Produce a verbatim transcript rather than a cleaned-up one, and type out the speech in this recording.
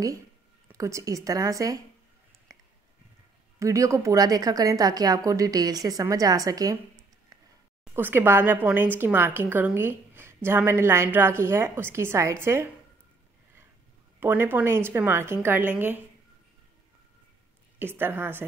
कुछ इस तरह से। वीडियो को पूरा देखा करें ताकि आपको डिटेल से समझ आ सके। उसके बाद मैं पौने इंच की मार्किंग करूंगी, जहां मैंने लाइन ड्रा की है उसकी साइड से पौने पौने इंच पे मार्किंग कर लेंगे इस तरह से।